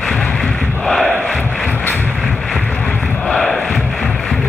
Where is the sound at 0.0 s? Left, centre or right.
Centre.